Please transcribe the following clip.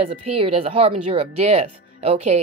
Has appeared as a harbinger of death, okay?